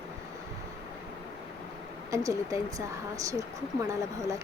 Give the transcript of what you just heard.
अंजलीताईंचा हा शेर खूप मनाला भावला.